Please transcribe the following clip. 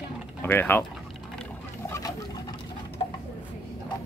OK，好。